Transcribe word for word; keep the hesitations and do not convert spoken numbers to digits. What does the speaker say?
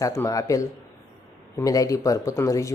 સાતમાં આપેલ email ID પર પોતાનું રિઝ્યુમ.